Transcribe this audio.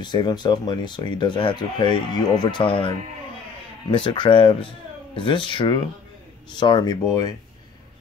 Save himself money so he doesn't have to pay you overtime. Mr. Krabs, is this true? Sorry, me boy.